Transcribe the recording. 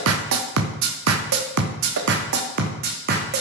(no speech)